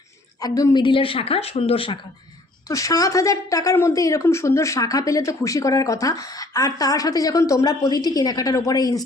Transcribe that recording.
একদম মিডিলের শাখা, সুন্দর শাখা। তো 7000 টাকার মধ্যে এরকম সুন্দর শাখা পেলে তো খুশি করার কথা। আর তার সাথে যখন তোমরা প্রতিটি কেনাকাটার উপরে।